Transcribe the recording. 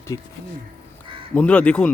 ঠিক। বন্ধুরা দেখুন।